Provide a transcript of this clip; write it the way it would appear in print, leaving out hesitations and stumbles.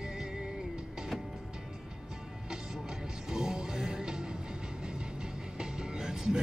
So let's go then. Let's